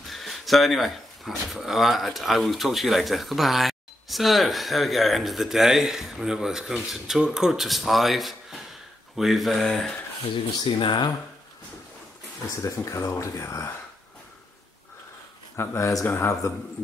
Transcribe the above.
So anyway, I will talk to you later. Goodbye. So there we go, end of the day. It's come to 4:45. We've, as you can see now, it's a different colour altogether. That there's going to have the